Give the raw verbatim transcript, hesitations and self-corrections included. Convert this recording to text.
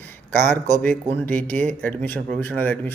কার কবে কোন ডেটে admission, provisional admission.